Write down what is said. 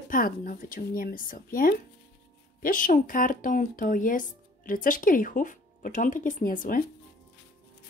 Padno wyciągniemy sobie. Pierwszą kartą to jest Rycerz Kielichów. Początek jest niezły.